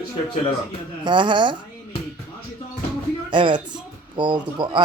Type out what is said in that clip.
Kepçelemem. Hı hı. Evet. Bu oldu bu.